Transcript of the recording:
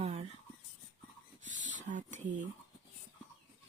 সাথে।